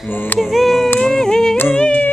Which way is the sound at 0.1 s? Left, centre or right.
Left.